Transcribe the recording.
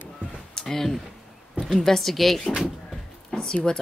and investigate, see what's